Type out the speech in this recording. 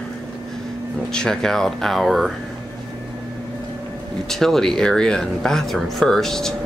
We'll check out our utility area and bathroom first.